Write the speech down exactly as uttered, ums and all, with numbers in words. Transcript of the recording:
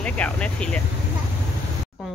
Legal, né, filha? Um.